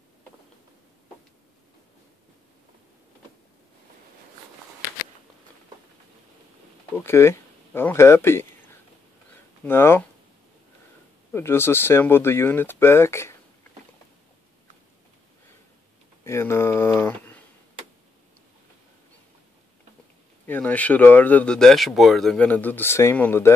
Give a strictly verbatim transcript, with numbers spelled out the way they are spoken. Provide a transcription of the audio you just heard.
Okay, I'm happy. Now I'll just assemble the unit back, and uh, and I should order the dashboard. I'm gonna do the same on the